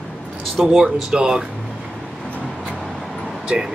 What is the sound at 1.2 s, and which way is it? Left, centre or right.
Speech, centre.